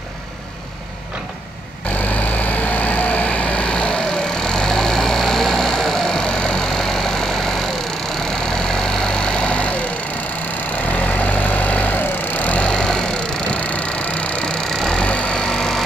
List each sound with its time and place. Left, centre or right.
2.0 s vehicle: left; by 7.6 s centre
8.8 s vehicle: centre
11.0 s vehicle: left
15.0 s vehicle: left